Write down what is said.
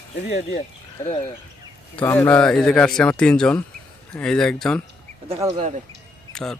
তো আমরা এই জায়গায় আসছি, আমার তিনজন, এই যে একজন, তার।